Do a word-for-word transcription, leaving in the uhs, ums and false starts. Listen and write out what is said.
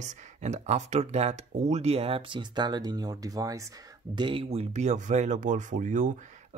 And after that, all the apps installed in your device, they will be available for you.